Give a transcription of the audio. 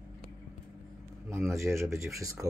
Mam nadzieję, że będzie wszystko.